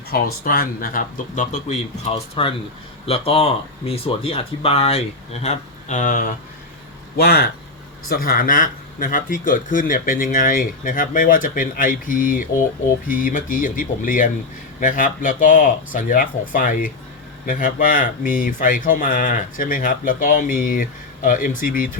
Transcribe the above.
พอลสตรันนะครับดรกรีนพอลสตรันแล้วก็มีส่วนที่อธิบายนะครับ ว่า สถานะนะครับที่เกิดขึ้นเนี่ยเป็นยังไงนะครับ ไม่ว่าจะเป็น IP O OP เมื่อกี้อย่างที่ผมเรียนนะครับ แล้วก็สัญลักษณ์ของไฟ นะครับว่ามีไฟเข้ามาใช่ไหมครับ แล้วก็มีMCB.